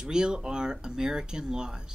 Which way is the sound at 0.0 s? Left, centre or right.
Centre.